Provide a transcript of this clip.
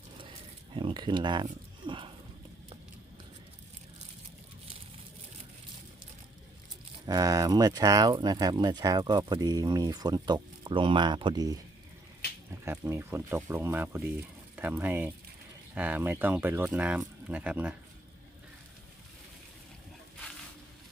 ให้มันขึ้นล้าน เมื่อเช้านะครับ เมื่อเช้าก็พอดีมีฝนตกลงมาพอดี นะครับ มีฝนตกลงมาพอดีทำให้ ไม่ต้องไปรดน้ำนะครับนะ